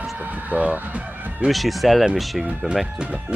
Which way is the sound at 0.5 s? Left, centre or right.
Right.